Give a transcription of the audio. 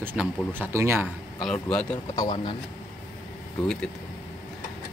161 nya. Kalau dua itu ketahuan kan duit itu.